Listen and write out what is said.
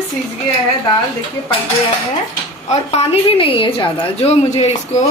Seize गया है दाल, देखिए पक गया है और पानी भी नहीं है ज़्यादा जो मुझे इसको।